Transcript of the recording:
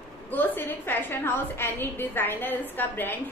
Go Silk fashion house any designer इसका brand.